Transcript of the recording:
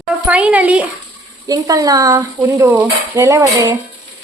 Finally ಎಂಕಲ್ನ ಒಂದು ಎಲೆವಡೆ.